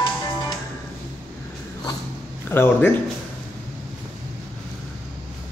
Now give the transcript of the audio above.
A la orden.